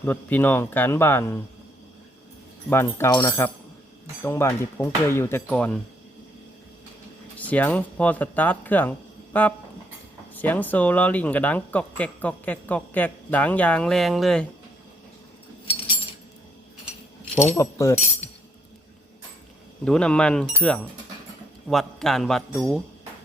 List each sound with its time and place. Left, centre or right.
0.0 s speech: centre
2.6 s speech: centre
7.3 s speech: centre
17.4 s speech: centre
19.8 s a man's voice: centre